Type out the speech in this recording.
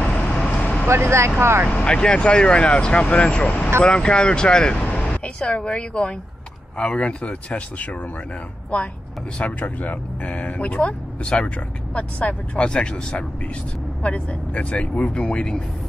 What is that car? I can't tell you right now, it's confidential. But I'm kind of excited. Hey sir, where are you going? We're going to the Tesla showroom right now. Why? The Cybertruck is out, and which one? The Cybertruck. What's Cybertruck? Oh, it's actually the Cyberbeast. What is it? We've been waiting